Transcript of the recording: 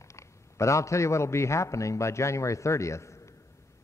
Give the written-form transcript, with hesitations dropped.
But I'll tell you what'll be happening by January 30th.